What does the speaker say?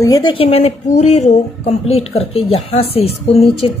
तो ये देखिए मैंने पूरी रो कंप्लीट करके यहाँ से इसको नीचे